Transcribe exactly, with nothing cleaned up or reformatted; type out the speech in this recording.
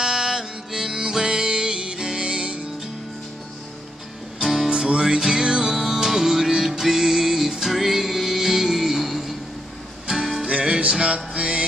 I've been waiting for you to be free. There's nothing.